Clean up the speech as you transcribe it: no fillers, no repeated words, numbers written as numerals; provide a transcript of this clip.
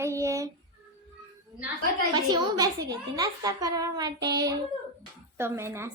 પછી હું બેસી ગઈ હતી નાસ્તા કરવા માટે. તો મેં નાસ્તો.